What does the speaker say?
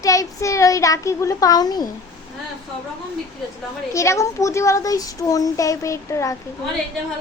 টাইপসের ওই রাখিগুলো পাওনি? হ্যাঁ, সব রকম বিক্রি হচ্ছিল। আমার কিরকম পুঁতি বলো তো, ওই স্টোন টাইপের একটা রাখি। আমার এইটা ভালো।